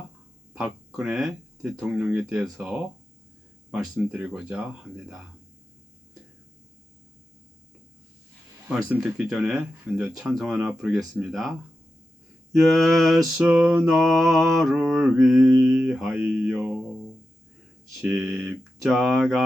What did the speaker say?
박근혜 대통령에 대해서 말씀드리고자 합니다. 말씀 듣기 전에 먼저 찬송 하나 부르겠습니다. 예수 나를 위하여 십자가.